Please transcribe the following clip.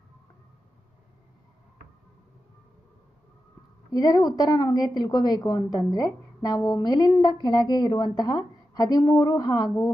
ಇದರ ಉತ್ತರ ನಮಗೆ ತಿಳ್ಕೋಬೇಕು ಅಂತಂದರೆ ನಾವು ಮೇಲಿಂದ ಕೆಳಗೆ ಇರುವಂತಹ 13 ಹಾಗೂ